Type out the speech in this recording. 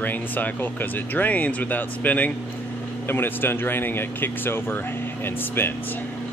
Drain cycle, because it drains without spinning. And when it's done draining, it kicks over and spins.